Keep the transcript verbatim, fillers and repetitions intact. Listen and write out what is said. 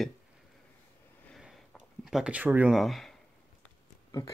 Package for real now. Okay.